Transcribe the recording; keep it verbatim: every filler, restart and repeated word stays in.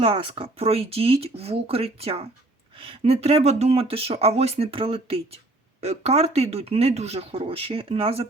Ласка, пройдіть в укриття. Не треба думати, що авось не прилетить. Е, Карти йдуть не дуже хороші на.